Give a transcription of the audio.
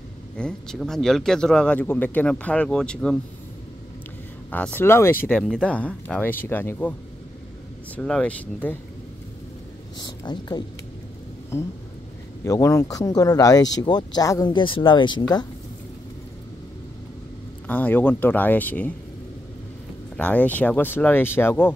예? 지금 한 10개 들어와가지고 몇 개는 팔고 지금, 아, 슬라웨시랍니다. 라웨시가 아니고 슬라웨시인데, 아니, 그러니까, 응? 요거는 큰 거는 라웨시고 작은 게 슬라웨시인가? 아, 요건 또 라웨시. 라웨시하고 슬라웨시하고.